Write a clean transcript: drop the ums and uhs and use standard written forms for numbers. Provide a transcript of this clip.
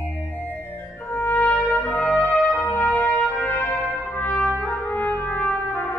(no speech)